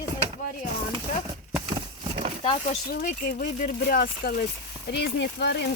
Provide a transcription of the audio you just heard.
Різних варіантах. Також великий вибір брязкалець. Різні тваринки.